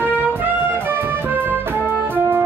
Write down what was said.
(no speech)